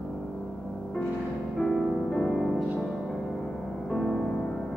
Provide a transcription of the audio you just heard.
(no speech)